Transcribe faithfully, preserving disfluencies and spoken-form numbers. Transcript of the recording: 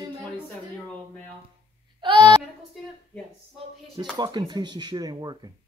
twenty-seven-year-old male. Oh. Medical student? Yes. Well, patient This fucking piece of shit ain't working.